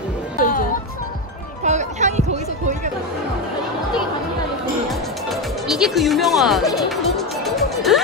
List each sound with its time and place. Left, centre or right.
1.6 s music: right
5.3 s music: centre